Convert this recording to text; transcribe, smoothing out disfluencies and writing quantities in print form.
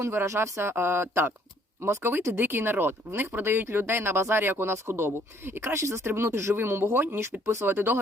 Виражався так. Московити — дикий народ. В них продають людей на базарі, як у нас худобу. І краще застрибнути живим у вогонь, ніж підписувати договір.